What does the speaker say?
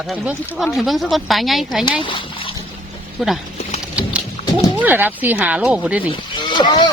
ให้เบิ่งสักคน ให้เบิ่งสักคน ปลาใหญ่ ปลาใหญ่ พู้นน่ะ โอ้ย ระดับ 4-5 โลพู้นเด้นี่